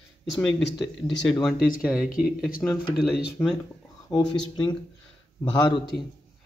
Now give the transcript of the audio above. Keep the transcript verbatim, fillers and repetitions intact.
इसमें एक डिसएडवांटेज क्या है कि एक्सटर्नल फर्टिलाइजेशन में ऑफ स्प्रिंग बाहर होती है।